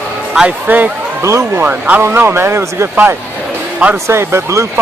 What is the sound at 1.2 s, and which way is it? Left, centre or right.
Speech, right.